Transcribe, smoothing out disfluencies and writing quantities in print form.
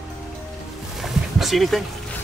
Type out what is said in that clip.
See anything?